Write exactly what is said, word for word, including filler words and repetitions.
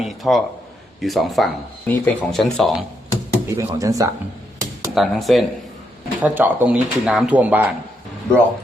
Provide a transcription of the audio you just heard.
มีท่ออยู่สองฝั่ง นี่เป็นของชั้นสอง นี่เป็นของชั้นสาม ตันทั้งเส้น ถ้าเจาะตรงนี้คือน้ำท่วมบ้าน บล็อก